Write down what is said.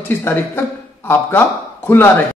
25 तारीख तक आपका खुला रहे।